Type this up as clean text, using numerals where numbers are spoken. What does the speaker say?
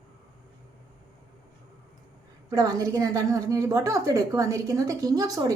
ഇവിടെ വന്നിരിക്കുന്നത് എന്താണെന്ന് പറഞ്ഞു കഴിഞ്ഞാൽ, bottom of the deck വന്നിരിക്കുന്നത് കിങ് ഓഫ് സോഡ്.